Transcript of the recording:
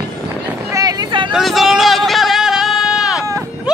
Feliz Ano Novo, galera!